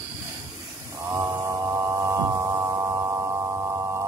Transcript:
(no speech)